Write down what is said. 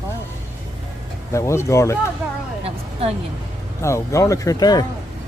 That was garlic. Not garlic. That was onion. Oh, garlic's right there.